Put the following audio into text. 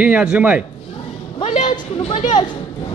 Не отжимай. Болячку, ну болячку.